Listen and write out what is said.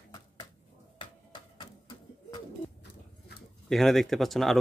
এখানে দেখতে পাচ্ছেন আরও।